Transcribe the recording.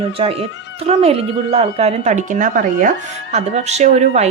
വെച്ചാൽ എത്ര മെലിഞ്ഞുള്ള ആൾക്കാരും തടിക്കുന്ന പറയുക. അത് പക്ഷേ ഒരു